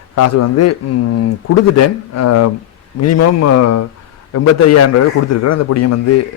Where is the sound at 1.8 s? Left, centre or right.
Left.